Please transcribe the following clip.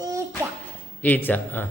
ഈച്ച. ആ.